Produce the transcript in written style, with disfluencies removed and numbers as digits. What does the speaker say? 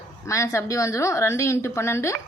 Minus அப்படியே வந்துடும். 2 into 12.